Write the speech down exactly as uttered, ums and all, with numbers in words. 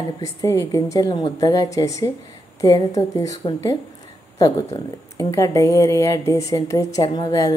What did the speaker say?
అనిపిస్తే ఈ గింజలను ముద్దగా చేసి తేనెతో తీసుకుంటే తగ్గుతుంది. ఇంకా డయేరియా, డీసెంట్రీ, చర్మ వ్యాధులు.